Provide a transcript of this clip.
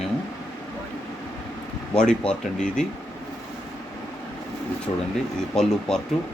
మేము body part అండి ఇది. ఇది చూడండి, ఇది పళ్ళు పార్టు.